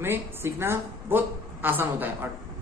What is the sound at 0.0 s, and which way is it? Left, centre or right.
A woman's voice, right.